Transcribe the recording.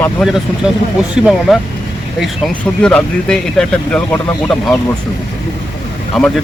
মাধ্যমে যেটা শুনছিলাম, শুধু পশ্চিমবঙ্গ না, এই সংসদীয় রাজনীতিতে এটা একটা বিরল ঘটনা গোটা ভারতবর্ষের মধ্যে। আমার যে।